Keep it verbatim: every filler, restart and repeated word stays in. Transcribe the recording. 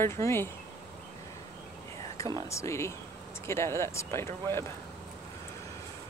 For me. Yeah, come on, sweetie. Let's get out of that spider web.